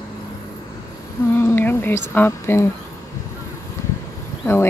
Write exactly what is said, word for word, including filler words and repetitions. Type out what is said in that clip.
Mm, yep, there's up and away.